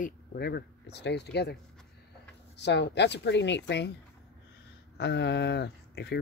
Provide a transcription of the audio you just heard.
Whatever, it stays together. So that's a pretty neat thing. If you're